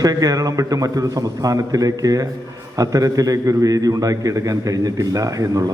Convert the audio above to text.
പക്ഷേ കേരളം വിട്ട് മറ്റൊരു സംസ്ഥാനത്തിലേക്ക് അത്തരത്തിലേക്കൊരു വേദി ഉണ്ടാക്കിയെടുക്കാൻ കഴിഞ്ഞിട്ടില്ല എന്നുള്ളത്.